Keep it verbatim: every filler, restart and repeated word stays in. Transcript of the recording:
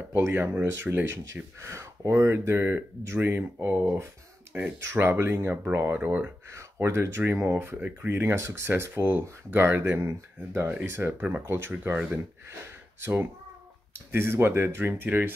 Polyamorous relationship, or their dream of uh, traveling abroad, or or their dream of uh, creating a successful garden that is a permaculture garden. So this is what the dream theater is.